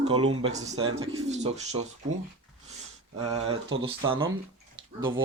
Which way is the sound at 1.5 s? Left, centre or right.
Centre.